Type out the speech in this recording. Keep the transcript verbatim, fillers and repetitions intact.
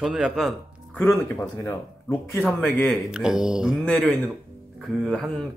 저는 약간 그런 느낌 받았어요. 그냥 로키 산맥에 있는 오. 눈 내려 있는 그 한.